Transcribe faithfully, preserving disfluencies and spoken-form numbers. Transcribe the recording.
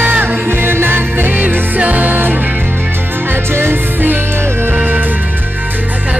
I hear my favorite song, I just sing along. I got